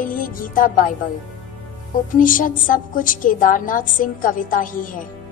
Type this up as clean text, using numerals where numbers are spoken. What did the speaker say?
लिए गीता, बाइबल, उपनिषद सब कुछ केदारनाथ सिंह कविता ही है।